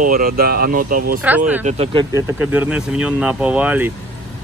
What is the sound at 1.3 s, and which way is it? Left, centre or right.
Speech, centre.